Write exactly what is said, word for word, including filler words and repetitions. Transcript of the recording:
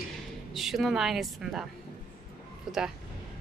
Şunun aynısından. Bu da.